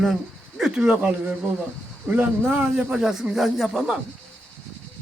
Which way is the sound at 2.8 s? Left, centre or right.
Centre.